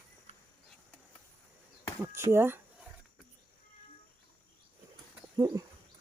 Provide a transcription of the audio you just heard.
บักเขือ